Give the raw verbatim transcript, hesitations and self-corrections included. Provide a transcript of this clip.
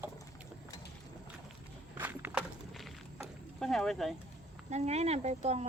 ก็แหวไว้ใส่ นั่นไงนั่นไปกอง